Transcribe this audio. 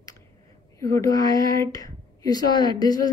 You go to hi-hat, you saw that this was